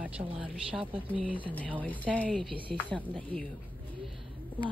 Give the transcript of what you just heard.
Watch a lot of Shop With Me's, and they always say if you see something that you love,